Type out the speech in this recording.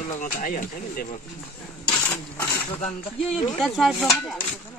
लगाउँदा आइहाल्छ कि लेभल। यो भित्र साइडमा मात्रै हाल्नुपर्छ।